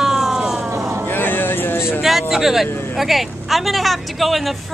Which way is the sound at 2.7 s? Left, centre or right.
Left.